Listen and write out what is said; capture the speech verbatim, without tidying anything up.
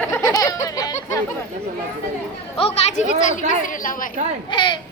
ओ काजी बी चालली मिसरी लावाय. काय?